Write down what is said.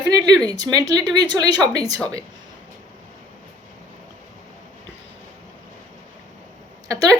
Definitely rich, mentality rich হলেই সব rich হবে। আর তোরা।